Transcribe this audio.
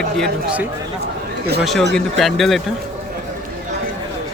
দিয়ে ঢুকছি। এপাশেও কিন্তু প্যান্ডেল এটা।